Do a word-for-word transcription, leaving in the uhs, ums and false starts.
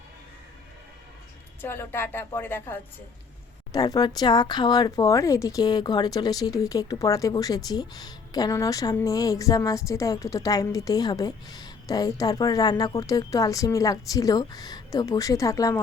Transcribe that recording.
চলো টাটা, পরে দেখা হচ্ছে। তারপর চা খাওয়ার পর এদিকে ঘরে চলে এসে রুহিকে একটু পড়াতে বসেছি, কেননা সামনে এক্সাম আসছে, তাই একটু তো টাইম দিতেই হবে। তাই তারপর রান্না করতে একটু আলসেমি লাগছিল, তো বসে থাকলাম।